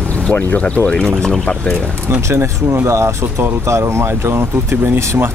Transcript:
Buoni giocatori, non parte. Non c'è nessuno da sottovalutare ormai, giocano tutti benissimo a